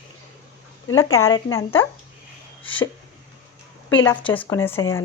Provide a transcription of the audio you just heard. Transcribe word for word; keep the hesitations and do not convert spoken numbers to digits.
ఇలా క్యారెట్ని అంతా పీల్ ఆఫ్ చేసుకునేసేయాలి.